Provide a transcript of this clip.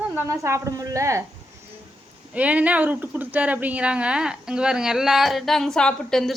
அந்த அண்ணா சாப்பிட முடியல, வேணும்னே அவர் விட்டு கொடுத்தாரு அப்படிங்கிறாங்க. அங்கே பாருங்க, எல்லார்ட்டும் அங்கே சாப்பிட்டு.